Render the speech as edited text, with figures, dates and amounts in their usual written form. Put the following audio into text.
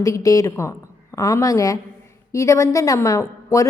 வந்துக்கிட்டே இருக்கும். ஆமாங்க, இதை வந்து நம்ம ஒரு.